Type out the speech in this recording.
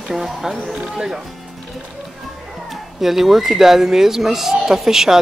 Tem um aquário muito legal. E ali o orquidário mesmo, mas tá fechado.